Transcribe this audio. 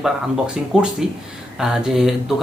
Unboxing করছি, যে দোকান।